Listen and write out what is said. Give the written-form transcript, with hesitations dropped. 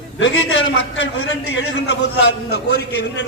வெகுஜன மக்கள் விரண்டு எழுகின்ற போதுதான் இந்த கோரிக்கை.